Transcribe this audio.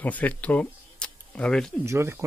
Entonces esto, a ver, yo desconozco.